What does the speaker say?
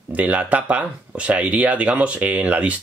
tapa, o sea, iría, digamos, en la